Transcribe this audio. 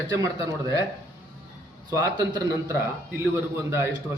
ಚರ್ಚೆ ಮಾಡ್ತಾ ನೋಡಿದೆ, ಸ್ವಾತಂತ್ರ್ಯ ನಂತರ ಇಲ್ಲಿವರೆಗೂ ಒಂದು ಎಷ್ಟು ವರ್ಷ.